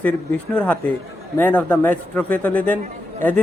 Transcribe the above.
বিষ্ণুর হাতে man of the match trophy তুলে দেন। এদিন।